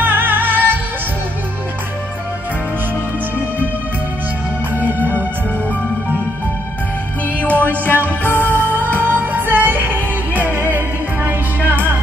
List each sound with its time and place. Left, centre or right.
0.0 s music: right
4.7 s music: right
7.3 s music: left
8.5 s music: right